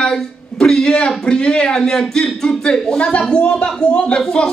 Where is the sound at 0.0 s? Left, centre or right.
Centre.